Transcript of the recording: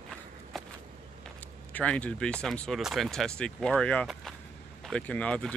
Trained to be some sort of fantastic warrior that can either